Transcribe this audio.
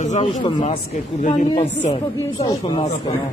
Załóż pan maskę, kurde, nie rób pan scen. Załóż pan maskę, no.